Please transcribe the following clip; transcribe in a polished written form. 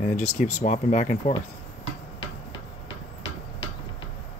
And it just keeps swapping back and forth.